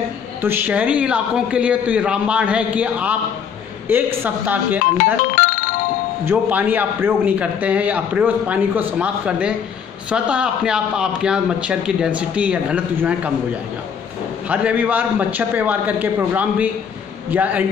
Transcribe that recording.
तो शहरी इलाकों के लिए तो ये रामबाण है कि आप एक सप्ताह के अंदर जो पानी आप प्रयोग नहीं करते हैं या अप्रयुक्त पानी को समाप्त कर दें, स्वतः अपने आप आपके यहाँ मच्छर की डेंसिटी या घनत्व जो है कम हो जाएगा। हर रविवार मच्छर पे वार करके प्रोग्राम भी या।